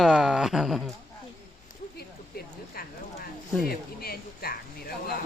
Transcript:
ผู้ผิดก็เป็นคือกันแล้วว่าแซ่บอีแม่อยู่กลางนี่แล้วว่า